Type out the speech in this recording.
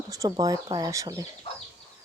দুষ্টু ভয় পায় আসলে।